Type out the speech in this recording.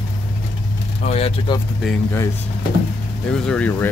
Oh yeah, I took off the thing, guys. It was already ripped.